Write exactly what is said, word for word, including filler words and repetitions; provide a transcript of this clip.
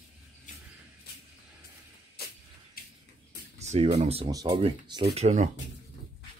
Sa Ivanom sam u sobi, slučajno.